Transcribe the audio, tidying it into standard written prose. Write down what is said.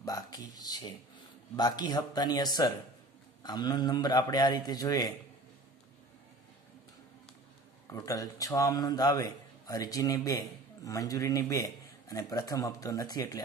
બાકી છે. બાકી હપ્તાની અસર આમનોંધ નંબર આપણે આ રીતે જોઈએ, ટોટલ 6 આમનોંધ આવે, અરજીની 2, મંજૂરીની 2 અને પ્રથમ હપ્તો નથી એટલે.